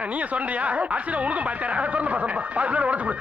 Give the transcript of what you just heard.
நீ சொல்றியா? அரிசியில உனக்கும் பாதி தரேன். சொல்லுப்பா, சொல்லுப்பா. பாதி பிளேட் உடைச்சு கொடு.